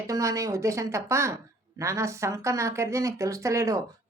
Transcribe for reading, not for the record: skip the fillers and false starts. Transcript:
అనే ఉద్దేశం తప్ప నానా సంక నాకెరిది నీకు తెలుస్తలేడు.